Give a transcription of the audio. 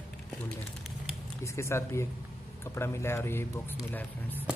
Cooler. इसके साथ भी एक कपड़ा मिला है और यही बॉक्स मिला है फ्रेंड्स।